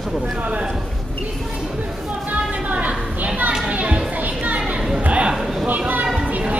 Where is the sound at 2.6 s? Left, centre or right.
Right.